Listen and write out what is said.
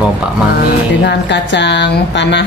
Lobak manis. Dengan kacang tanah.